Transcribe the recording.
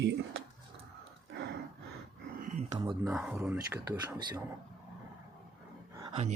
І там одна гроночка теж всього. А ні.